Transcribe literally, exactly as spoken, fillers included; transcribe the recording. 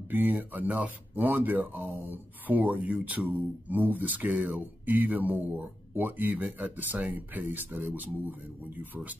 Being enough on their own for you to move the scale even more or even at the same pace that it was moving when you first.